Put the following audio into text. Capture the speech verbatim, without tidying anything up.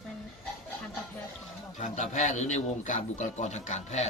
เป็นทันตแพทย์ของหมอ ทันตแพทย์หรือในวงการบุคลากรทางการแพทย์